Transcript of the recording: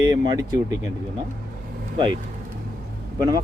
மடித்து விட்டீங்கன்னு சொன்னால் ரைட். இப்போ நம்ம